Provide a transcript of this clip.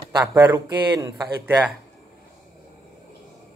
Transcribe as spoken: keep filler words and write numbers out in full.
Tabarukin faedah.